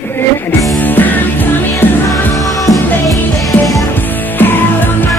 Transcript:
I'm coming home, baby. Out on my